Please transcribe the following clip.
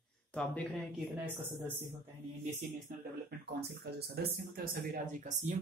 तो आप देख रहे हैं कि इतना इसका सदस्य होता है, NDC national development council का जो सदस्य होता है सभी राज्य का सीएम।